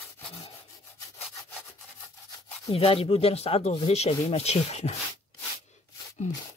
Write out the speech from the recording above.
Êvarî bû dera saet 12 şevê me çêkirine.